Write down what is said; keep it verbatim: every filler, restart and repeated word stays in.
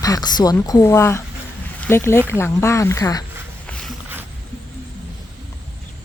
ผักสวนครัว เล็กๆหลังบ้านค่ะ